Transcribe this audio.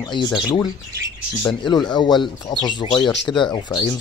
اي زغلول بنقله الأول في قفص صغير كده أو في عين.